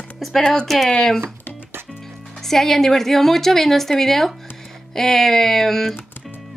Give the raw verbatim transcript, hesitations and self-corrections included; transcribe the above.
Espero que se hayan divertido mucho viendo este video. Eh,